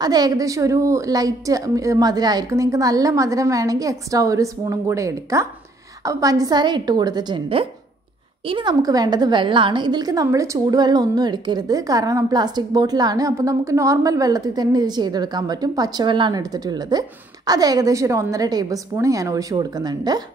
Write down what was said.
അത് ഏകദേശം ഒരു ലൈറ്റ് മധുരമായിരിക്കും. നിങ്ങൾക്ക് നല്ല മധുരം വേണമെങ്കിൽ എക്സ്ട്രാ ഒരു സ്പൂണും കൂടെ എടുക്കാം. അപ്പോൾ പഞ്ചസാര ഇട്ട് കൊടുത്തിട്ടുണ്ട്. ഇനി നമുക്ക് വേണ്ടത് വെള്ളമാണ്. ഇതിലേക്ക് നമ്മൾ ചൂടുവെള്ളം ഒന്നും എടുക്കരുത്, കാരണം നമ്മൾ പ്ലാസ്റ്റിക് ബോട്ടിലാണ്. അപ്പോൾ നമുക്ക് നോർമൽ വെള്ളത്തിൽ തന്നെ ഇത് ചെയ്തെടുക്കാൻ പറ്റും. പച്ചവെള്ളമാണ് എടുത്തിട്ടുള്ളത്. അത് ഏകദേശം ഒരു 1.5 ടേബിൾ സ്പൂൺ ഞാൻ ഒഴിച്ചു കൊടുക്കുന്നുണ്ട്.